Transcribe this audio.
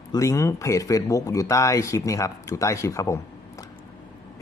ลิงก์เพจ Facebook อยู่ใต้คลิปนี้ครับ อยู่ใต้คลิปครับผม